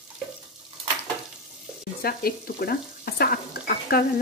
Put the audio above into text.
एक तुकडा असा अक्का घाला.